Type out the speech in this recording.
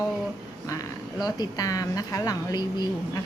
มารอติดตามนะคะหลังรีวิวนะคะ